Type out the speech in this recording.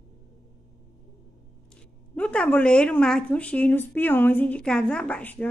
No tabuleiro, marque um X nos peões indicados abaixo.